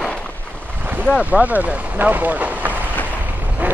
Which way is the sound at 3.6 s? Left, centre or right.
Right.